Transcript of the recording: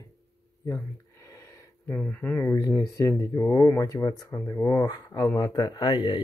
Яғни өзіңе сен дейді. О, мотивация қандай! О, Алматы, ай ай.